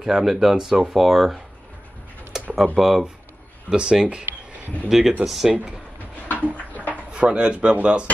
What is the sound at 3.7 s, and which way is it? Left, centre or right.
Speech, centre.